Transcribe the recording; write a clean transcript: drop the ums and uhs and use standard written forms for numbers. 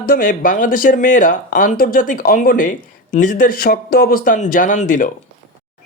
মাধ্যমে বাংলাদেশের মেয়েরা আন্তর্জাতিক অঙ্গনে নিজেদের শক্ত অবস্থান জানান দিল।